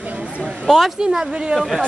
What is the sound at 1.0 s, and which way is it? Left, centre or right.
Speech, centre.